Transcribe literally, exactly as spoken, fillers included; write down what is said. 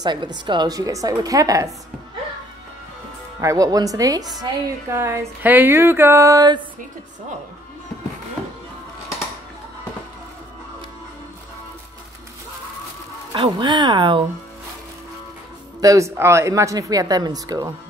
Excited with the skulls, you get excited with Care Bears. All right, what ones are these? Hey you guys. Hey you guys. Pleated song. Oh wow. Those are, imagine if we had them in school.